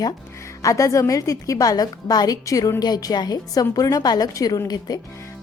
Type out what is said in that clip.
आता जमेल तितकी पालक बारीक चिरून घ्यायची आहे. संपूर्ण पालक चिरून घेते.